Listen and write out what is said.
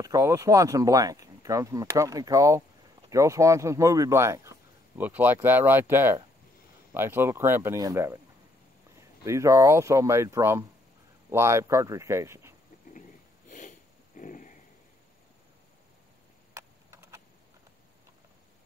It's called a Swanson blank. It comes from a company called Joe Swanson's Movie Blanks. Looks like that right there. Nice little crimp in the end of it. These are also made from live cartridge cases.